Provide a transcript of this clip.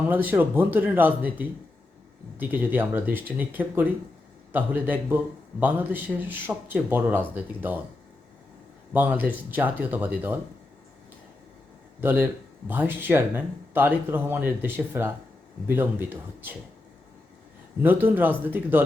বাংলাদেশের অভ্যন্তরীণ রাজনীতি দিকে যদি আমরা দৃষ্টি নিক্ষেপ করি, তাহলে দেখব বাংলাদেশের সবচেয়ে বড় রাজনৈতিক দল বাংলাদেশ জাতীয়তাবাদী দল, দলের ভাইস চেয়ারম্যান তারেক রহমানের দেশে ফেরা বিলম্বিত হচ্ছে। নতুন রাজনৈতিক দল।